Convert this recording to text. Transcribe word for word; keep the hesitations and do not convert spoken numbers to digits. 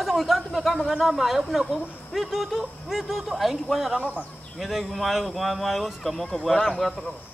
Sasa goika ntumeke amang'ana amaya buna koigwa bitutu bitutu aye nki kwanyora ngokora. Ng'ete mwaye mwaye gosika mokobwata. Korambwatoka.